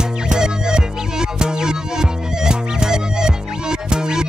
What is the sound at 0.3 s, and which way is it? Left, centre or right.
Music, right.